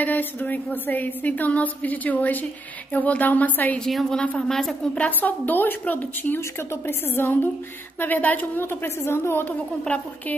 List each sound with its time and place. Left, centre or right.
0.0 s a woman's voice: left
3.8 s a woman's voice: centre
4.9 s a woman's voice: centre
9.8 s a woman's voice: centre